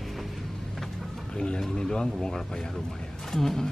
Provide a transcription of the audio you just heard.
Paling yang ini doang kebongkar payah rumah ya.